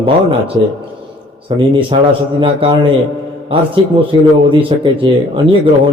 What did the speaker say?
સંભાવના છે. શનિની સાડાસતીના કારણે આર્થિક મુશ્કેલીઓ વધી શકે છે. અન્ય ગ્રહો.